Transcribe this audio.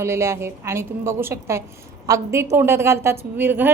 आहेत आणि तुम्ही बघू शकताय, अगदी तोंडात घालताच विरघळ.